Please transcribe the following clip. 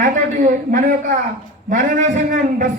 నాతోటి మన యొక్క మానవ సంఘం బస్.